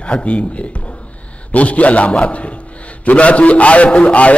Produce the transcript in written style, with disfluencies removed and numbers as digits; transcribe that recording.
हकीम है, तो उसकी अलामात है। चुनाची आयतुल।